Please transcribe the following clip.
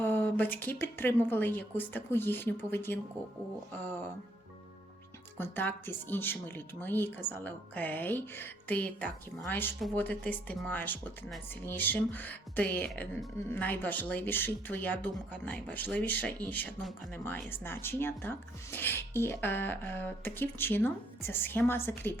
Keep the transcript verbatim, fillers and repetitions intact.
Батьки підтримували якусь таку їхню поведінку у е, контакті з іншими людьми і казали: "Окей, ти так і маєш поводитись, ти маєш бути найсильнішим, ти найважливіший, твоя думка найважливіша, інша думка не має значення." Так? І е, е, таким чином ця схема закріплюється.